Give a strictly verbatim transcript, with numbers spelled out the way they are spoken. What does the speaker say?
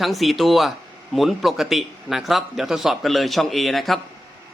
ทั้ง สี่ ตัวหมุนปกตินะครับ เดี๋ยวทดสอบกันเลยช่อง A นะครับ